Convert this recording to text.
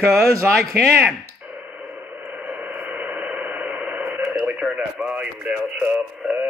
'Cause I can. Let me turn that volume down some.